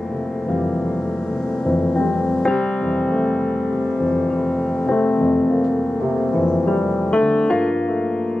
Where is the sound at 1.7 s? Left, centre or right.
Left.